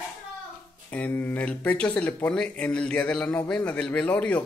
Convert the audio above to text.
En el pecho se le pone en el día de la novena, del velorio.